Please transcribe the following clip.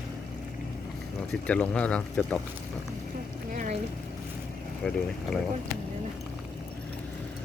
อาทิตย์จะลงแล้วนะจะตก นี่อะไรนี่ ไปดูนี่อะไรวะ ต้นไม้นะ